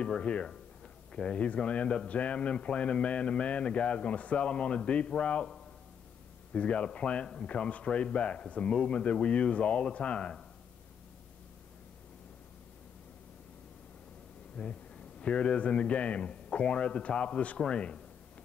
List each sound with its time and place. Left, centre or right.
0.0 s a man's voice: left
14.6 s a man's voice: centre